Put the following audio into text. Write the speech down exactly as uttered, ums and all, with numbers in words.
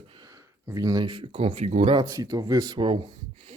W innej konfiguracji to wysłał.